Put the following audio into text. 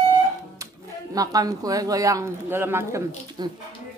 Makan kue goyang segala macem.